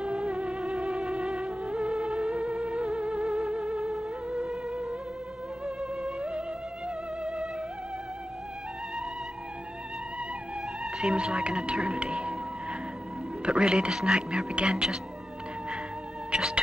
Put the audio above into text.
It seems like an eternity. But really, this nightmare began just